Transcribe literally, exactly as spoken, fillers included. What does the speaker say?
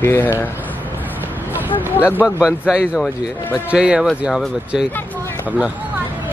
ये है लगभग बंद सा ही समझिए, बच्चे ही हैं बस यहाँ पे, बच्चे ही अपना।